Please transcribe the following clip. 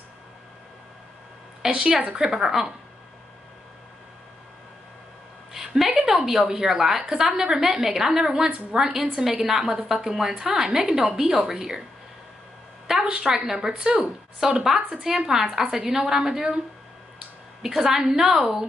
And she has a crib of her own. Megan don't be over here a lot because I've never met Megan. I've never once run into Megan, not motherfucking one time. Megan don't be over here. That was strike number 2. So the box of tampons, I said, you know what I'm gonna do? Because I know